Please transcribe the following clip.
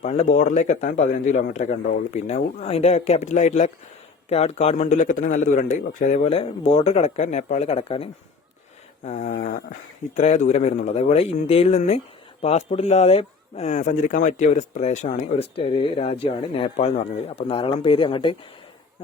നേപ്പാളിന്റെ ബോർഡറിലേക്ക് എത്താൻ 15 കിലോമീറ്ററൊക്കെ ഉണ്ടാവുള്ളൂ. പിന്നെ അതിന്റെ ക്യാപിറ്റലായിട്ടുള്ള കാഠ്മണ്ഡുവിലൊക്കെ തന്നെ നല്ല ദൂരമുണ്ട്. പക്ഷേ അതേപോലെ ബോർഡർ കടക്കാൻ, നേപ്പാൾ കടക്കാൻ ഇത്രയേ ദൂരം വരുന്നുള്ളൂ. അതേപോലെ ഇന്ത്യയിൽ നിന്ന് പാസ്പോർട്ടില്ലാതെ സഞ്ചരിക്കാൻ പറ്റിയ ഒരു പ്രദേശമാണ്, ഒരു രാജ്യമാണ് നേപ്പാൾ എന്ന് പറഞ്ഞത്. അപ്പോൾ ധാരാളം പേര് അങ്ങോട്ട്.